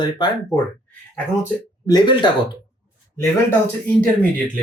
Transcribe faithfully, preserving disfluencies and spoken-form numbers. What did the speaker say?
পারেন পড়েন। এখন হচ্ছে লেভেলটা কত? লেভেলটা হচ্ছে ইন্টারমিডিয়েট।